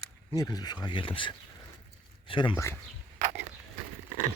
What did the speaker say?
Niye hepiniz bu sokağa geldiniz? Söyleyin bakayım.